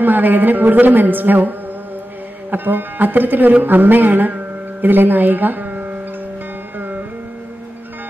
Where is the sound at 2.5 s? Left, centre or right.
Right.